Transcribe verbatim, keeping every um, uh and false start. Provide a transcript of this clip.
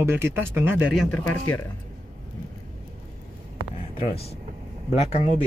Mobil kita setengah dari yang terparkir. Nah, terus belakang mobil.